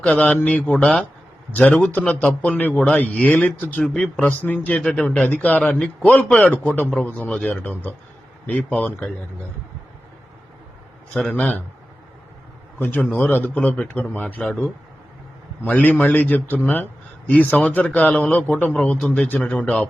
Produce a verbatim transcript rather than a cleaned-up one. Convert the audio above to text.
ఒక్కదాన్ని కూడా, జరుగుతున్న తప్పుల్ని కూడా ఏలెత్తి చూపి ప్రశ్నించేటటువంటి అధికారాన్ని కోల్పోయాడు కూటమి ప్రభుత్వంలో చేరడంతో నీ పవన్ కళ్యాణ్ గారు. సరేనా? కొంచెం నోరు అదుపులో పెట్టుకుని మాట్లాడు. మళ్ళీ మళ్ళీ చెప్తున్నా, ఈ సంవత్సర కాలంలో కూటమి ప్రభుత్వం తెచ్చినటువంటి.